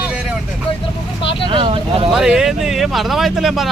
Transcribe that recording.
మరి ఏంది, ఏం అర్థమైతలే మరి.